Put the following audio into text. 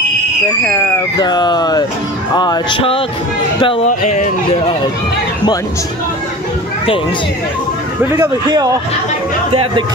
They have the Chuck, Bella, and Muntz things. Moving over here, they have the